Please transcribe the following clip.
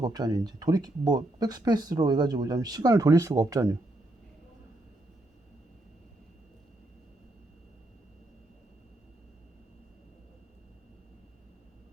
없잖아요. 이제 뭐 백스페이스로 해가지고 좀 시간을 돌릴 수가 없잖아요.